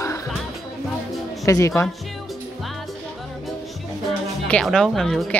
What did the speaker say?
Cái gì con? Kẹo đâu? Làm gì có kẹo.